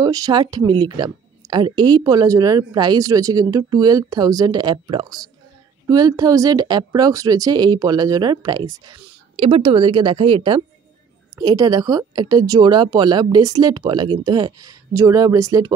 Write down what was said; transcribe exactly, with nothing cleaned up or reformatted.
ষাট মিলিগ্রাম। আর এই পলা জোড়ার প্রাইস রয়েছে কিন্তু twelve thousand approx, twelve thousand approx রয়েছে এই পলা জোড়ার প্রাইস। এবার তোমাদেরকে দেখাই এটা। এটা দেখো একটা জোড়া পলা, ব্রেসলেট পলা কিন্তু, হ্যাঁ জোড়া ব্রেসলেট।